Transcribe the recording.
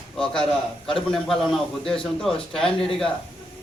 ఒక కడుపు నింపాలన్న ఒక ఉద్దేశంతో స్టాండర్డ్గా.